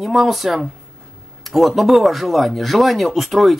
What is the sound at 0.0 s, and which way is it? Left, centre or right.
Speech, centre.